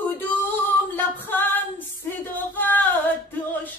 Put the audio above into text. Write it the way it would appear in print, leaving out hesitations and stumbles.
کدوم لبخند صداقت داشت؟